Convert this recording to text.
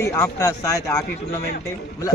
आपका शायद आखिरी टूर्नामेंट है, मतलब।